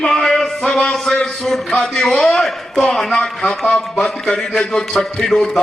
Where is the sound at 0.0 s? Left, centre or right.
Centre.